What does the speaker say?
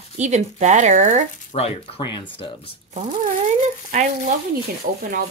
Even better. For all your crayon stubs. Fun. I love when you can open all